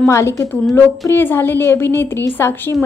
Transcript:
मालिकेतून लोकप्रिय झालेली अभिनेत्री साक्षी.